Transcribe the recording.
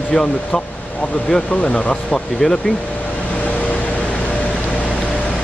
Here on the top of the vehicle and a rust spot developing.